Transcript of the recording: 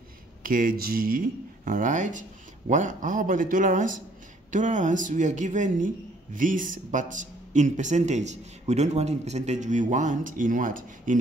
kg. All right. How about the tolerance? Tolerance, we are given this, but in percentage. We don't want in percentage, we want in what? In